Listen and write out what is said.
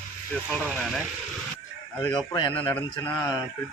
இது சொல்கிறேன் நான். அதுக்கப்புறம் என்ன நடந்துச்சுன்னா,